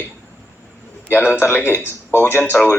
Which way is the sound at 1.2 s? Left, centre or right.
Centre.